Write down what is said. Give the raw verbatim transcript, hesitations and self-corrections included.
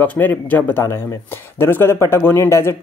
Box में जो बताना है हमें। Then उसके बाद पटागोनियन डेजर्ट।